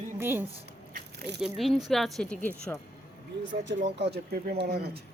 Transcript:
Beans, এই যে beans গাছ এদিকে সব। বিনস আছে, লঙ্কা আছে, পেঁপে মারা গেছে।